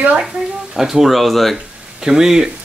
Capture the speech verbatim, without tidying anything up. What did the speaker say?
You like Frasier? I told her, I was like, can we?